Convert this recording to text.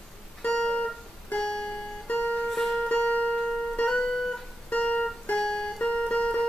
(no speech)